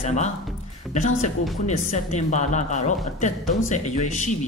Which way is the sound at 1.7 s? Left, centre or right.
Left.